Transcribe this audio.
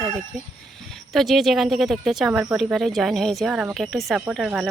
দেখবে। তো যে যেখান থেকে দেখতে চাও আমার পরিবারে জয়েন হয়ে যাও আর আমাকে একটু সাপোর্ট আর ভালো।